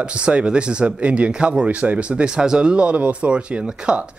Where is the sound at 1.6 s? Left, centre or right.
Right.